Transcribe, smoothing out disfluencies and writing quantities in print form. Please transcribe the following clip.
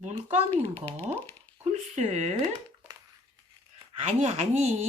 물감인가? 글쎄. 아니, 아니.